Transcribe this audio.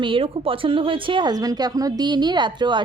মেয়েরও খুব পছন্দ হয়েছে, হাজব্যান্ডকে এখনও দিইনি, রাত্রেও।